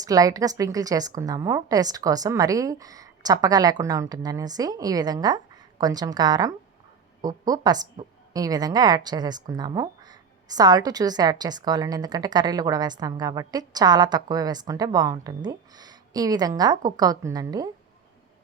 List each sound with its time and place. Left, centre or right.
0.0 s a woman's voice: centre